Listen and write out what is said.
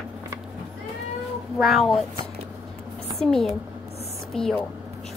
Rowlet, Simeon, Spheal.